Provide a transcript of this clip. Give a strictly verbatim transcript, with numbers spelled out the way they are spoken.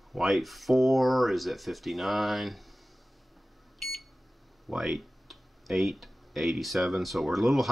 White four is at fifty-nine. White eight, eighty-seven. So we're a little